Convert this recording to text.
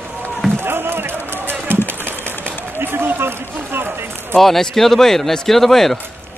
Não, não, né? Fique voltando, fique voltando. Ó, na esquina do banheiro, na esquina do banheiro.